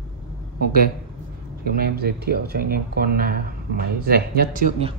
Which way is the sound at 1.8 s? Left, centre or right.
Right.